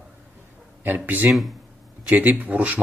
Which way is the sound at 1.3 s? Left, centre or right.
Right.